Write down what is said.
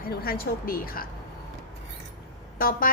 ให้ทุกท่านโชคดีค่ะ ต่อไป